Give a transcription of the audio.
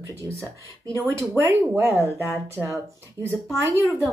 Producer. We know it very well that he was a pioneer of the